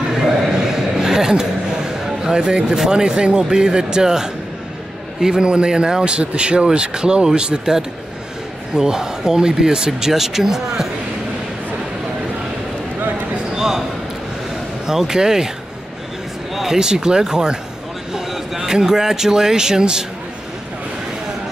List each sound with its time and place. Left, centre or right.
0.1 s a sound: centre
2.9 s speech: right
13.6 s basketball bounce: centre
14.9 s speech: centre
16.5 s speech: centre
18.3 s speech: centre